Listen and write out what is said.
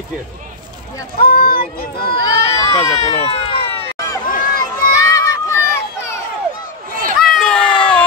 Ocazie acolo. No!